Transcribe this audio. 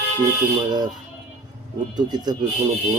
কিন্তু মাগার উর্দু কিতাবের কোনো।